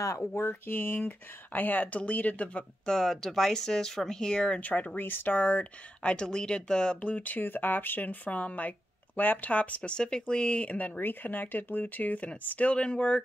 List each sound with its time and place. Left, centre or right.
0.4 s speech: left; by 4.6 s centre
4.6 s speech: left